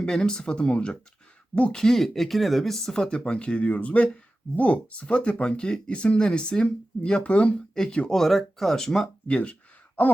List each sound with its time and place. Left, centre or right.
0.0 s speech: centre
8.1 s speech: centre
9.2 s a sound: left